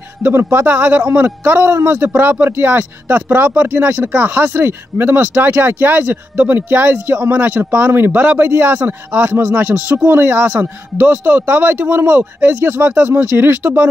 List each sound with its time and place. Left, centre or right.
0.2 s speech: right
2.0 s speech: right